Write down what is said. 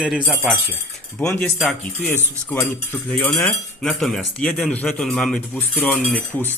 W zapasie. Błąd jest taki, tu jest wszystko ładnie przyklejone, natomiast jeden żeton mamy dwustronny, pusty.